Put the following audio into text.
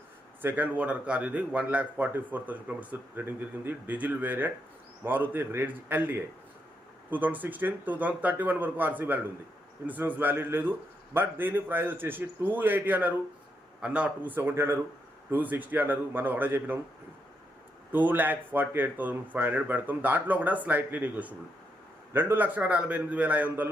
Second owner car ఇది. 1,44,000 kilometers reading తిరిగింది. Diesel variant Maruti Ritz LDI, 2016, 2031 వరకు RC valid ఉంది. ఇన్సూరెన్స్ వ్యాలిడ్ లేదు. బట్ దీని ప్రైస్ వచ్చేసి 280 అన్నారు అన్న, 270 అన్నారు, 260 అన్నారు. మనం ఒకటే చెప్పినాం, 2,48,500 పెడతాం. దాంట్లో కూడా స్లైట్లీ నెగోషియబుల్. 2,48,500.